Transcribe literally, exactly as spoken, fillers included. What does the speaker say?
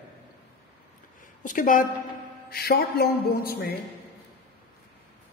उसके बाद short long bones में।